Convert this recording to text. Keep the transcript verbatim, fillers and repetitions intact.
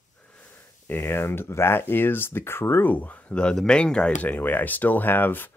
And that is the crew, the, the main guys anyway. I still have